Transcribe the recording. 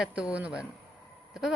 ചത്തുപോകുന്നു പറഞ്ഞു. അപ്പോൾ.